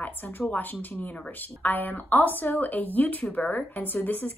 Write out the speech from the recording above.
at Central Washington University. I am also a YouTuber, and so this is